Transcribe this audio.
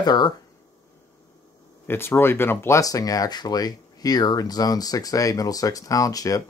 Weather, it's really been a blessing actually here in Zone 6A, Middlesex Township.